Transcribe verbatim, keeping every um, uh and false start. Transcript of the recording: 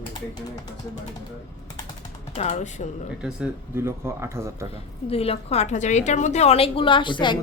এখানে একটা আছে বাড়ি। এটা আরো সুন্দর। এটা হচ্ছে দুই লক্ষ আট হাজার টাকা। দুই লক্ষ আট হাজার। এটার মধ্যে অনেকগুলো আসছে। ওটার।